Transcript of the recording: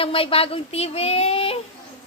May bagong TV.